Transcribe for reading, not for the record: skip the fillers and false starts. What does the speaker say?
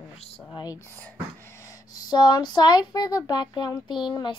Sides. So I'm sorry for the background thing. My